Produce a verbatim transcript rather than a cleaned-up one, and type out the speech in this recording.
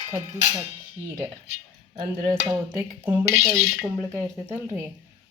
ಕದ್ದು ಕಾ ಖೀರ್ ಅಂದ್ರೆ ಸೌತೆ ಕುಂಬಳಕಾಯಿ, ಉದ್ದ ಕುಂಬಳಕಾಯಿ ಇರ್ತೈತಲ್ಲ ರೀ.